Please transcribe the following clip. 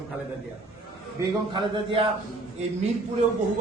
খালেদা জিয়া। বেগম খালেদা জিয়া এই মিরপুরেও বহু।